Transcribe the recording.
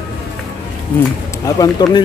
Apa ang tornilyo?